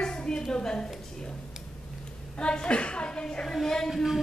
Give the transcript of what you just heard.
Will be of no benefit to you. And I testify against every man who